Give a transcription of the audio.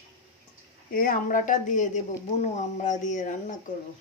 এই আমড়াটা দিয়ে দেব, বুনো আমড়া দিয়ে রান্না করব।